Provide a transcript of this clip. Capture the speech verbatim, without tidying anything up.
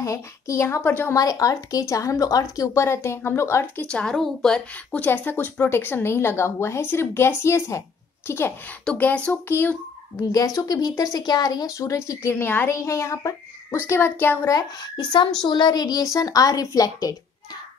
है कि यहाँ पर जो हमारे अर्थ के चार, हम लोग अर्थ के ऊपर रहते हैं, हम लोग अर्थ के चारों ऊपर कुछ ऐसा कुछ प्रोटेक्शन नहीं लगा हुआ है, सिर्फ गैसियस है, ठीक है। तो गैसों के गैसों के भीतर से क्या आ रही है, सूरज की किरणें आ रही हैं यहाँ पर। उसके बाद क्या हो रहा है कि some solar radiation are reflected.